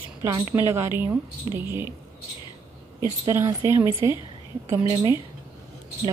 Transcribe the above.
Plant में लगा रही हूँ। देखिए इस तरह से हम इसे गमले में।